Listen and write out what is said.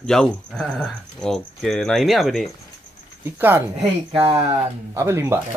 Jauh. Oke, nah ini apa nih? Ikan. Ikan. Apa limbata?